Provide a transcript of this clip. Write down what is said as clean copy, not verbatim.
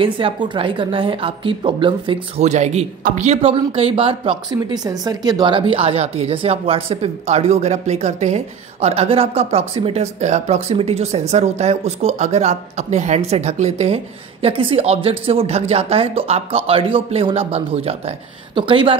से आपको ट्राई करना है, आपकी प्रॉब्लम फिक्स हो जाएगी। अब ये प्रॉब्लम कई बार प्रॉक्सिमिटी सेंसर के द्वारा भी आ जाती है। जैसे आप व्हाट्सएप पे ऑडियो वगैरह प्ले करते हैं और अगर आपका प्रॉक्सिमिटी जो सेंसर होता है उसको अगर आप अपने हैंड से ढक लेते हैं या किसी ऑब्जेक्ट से वो ढक जाता है तो आपका ऑडियो प्ले होना बंद हो जाता है। तो कई बार